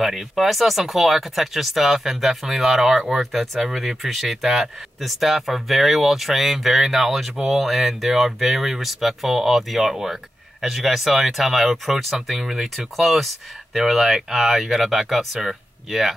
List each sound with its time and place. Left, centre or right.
0.0 s speech: centre